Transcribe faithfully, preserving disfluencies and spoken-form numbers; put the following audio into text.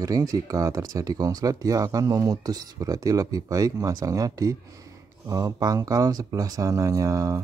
Miring, jika terjadi konslet dia akan memutus, berarti lebih baik masangnya di eh, pangkal sebelah sananya.